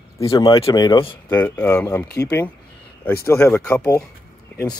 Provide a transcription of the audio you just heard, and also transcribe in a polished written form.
These are my tomatoes that I'm keeping. I still have a couple in.